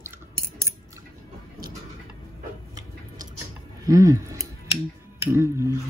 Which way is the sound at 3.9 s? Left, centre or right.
Centre.